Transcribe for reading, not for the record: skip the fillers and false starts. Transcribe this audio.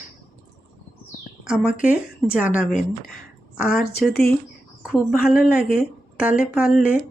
আমাকে জানাবেন। আর যদি খুব ভালো লাগে তাহলে পারলে।